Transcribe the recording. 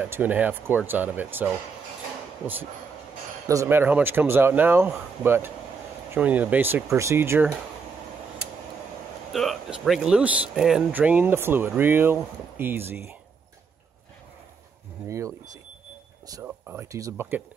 2.5 quarts out of it. So we'll see. Doesn't matter how much comes out now, but showing you the basic procedure. Just break it loose and drain the fluid real easy. Real easy. So I like to use a bucket.